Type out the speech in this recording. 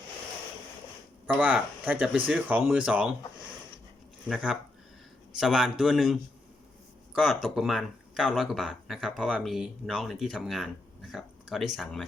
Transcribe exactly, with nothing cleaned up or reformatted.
เพราะว่าถ้าจะไปซื้อของมือสอง นะครับ สว่านตัวหนึ่ง ก็ตกประมาณ เก้าร้อย กว่าบาทนะครับ เพราะว่ามีน้องในที่ทำงานนะครับ ก็ได้สั่งมา